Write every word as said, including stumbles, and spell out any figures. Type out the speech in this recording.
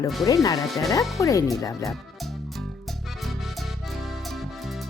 করে নাড়াচাড়া করে নিলাম।